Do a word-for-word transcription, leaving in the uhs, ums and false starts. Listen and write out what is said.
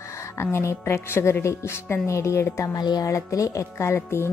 അങ്ങനെ പ്രേക്ഷകരുടെ ഇഷ്ടം നേടിയെടുത്ത മലയാളത്തിലെ എക്കാലത്തെയും.